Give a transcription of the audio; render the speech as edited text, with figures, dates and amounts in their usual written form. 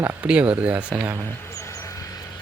அப்படியே வருது அசங்காம.